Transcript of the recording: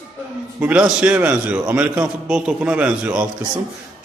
Bu biraz şeye benziyor. Amerikan futbol topuna benziyor alt kısım.